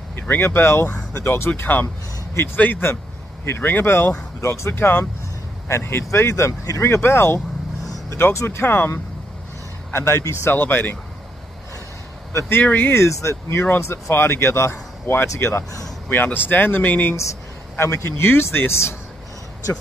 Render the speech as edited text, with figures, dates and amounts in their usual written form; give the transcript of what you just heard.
He'd ring a bell, the dogs would come, he'd feed them. He'd ring a bell, the dogs would come, and he'd feed them. He'd ring a bell, the dogs would come, and they'd be salivating. The theory is that neurons that fire together wire together. We understand the meanings, and we can use this to